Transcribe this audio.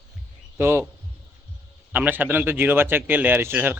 তো আমরা সাধারণত জিরো বাচ্চাকে লেয়ার স্টার্টার।